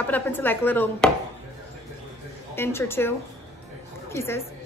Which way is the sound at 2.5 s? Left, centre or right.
Centre.